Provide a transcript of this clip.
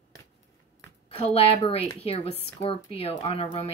Collaborate here with Scorpio on a romantic.